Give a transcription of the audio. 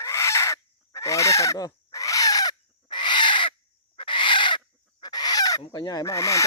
ปล่อยเด้อครับเด้อ ผมก็ย้ายมาประมาณ